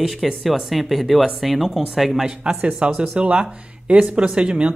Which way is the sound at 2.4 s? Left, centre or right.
Right.